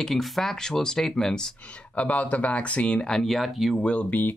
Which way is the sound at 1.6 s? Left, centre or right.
Left.